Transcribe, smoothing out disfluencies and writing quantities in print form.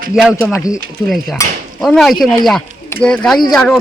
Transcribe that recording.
দিয়াও তো মাটি তুলাইতা অন্য আইছে না ইয়া যে গাড়ি যার।